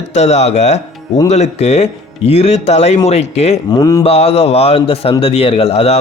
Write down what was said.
அடுத்ததாக உங்களுக்கு இரு தலைமுறைக்கு முன்பாக வாழ்ந்த சந்ததியர்கள், அதாவது.